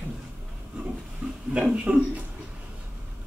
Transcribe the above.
Dankeschön.